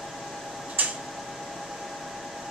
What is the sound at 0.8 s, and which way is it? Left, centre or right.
Tick-tock, right.